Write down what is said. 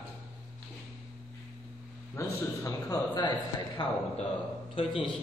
能使乘客在踩踏我们的推进系。